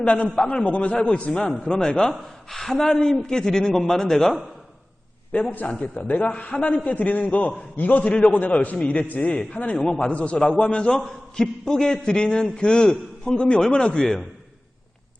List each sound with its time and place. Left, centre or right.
0.0 s a man's voice: left
5.3 s a man's voice: left
9.7 s a man's voice: centre